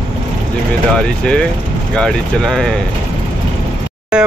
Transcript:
जिम्मेदारी से गाड़ी चलाएं।